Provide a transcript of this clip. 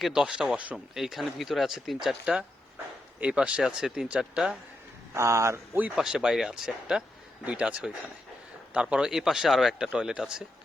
10টা ওয়াশরুম। এইখানে ভিতরে আছে 3-4টা, এই পাশে আছে 3-4টা, আর ওই পাশে বাইরে আছে একটা, দুইটা আছে ওইখানে। তারপর এই পাশে আরো একটা টয়লেট আছে।